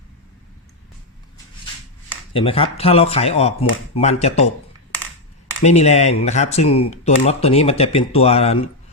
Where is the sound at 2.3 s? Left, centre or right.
Centre.